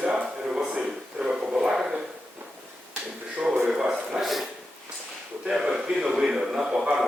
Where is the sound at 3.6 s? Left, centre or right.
Centre.